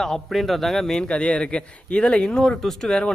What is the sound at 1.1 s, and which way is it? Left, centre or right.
A man's voice, left.